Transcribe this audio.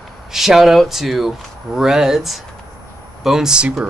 Shout out to Reds, Bone Super.